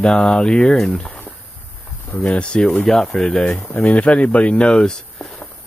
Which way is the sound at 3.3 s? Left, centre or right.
Left.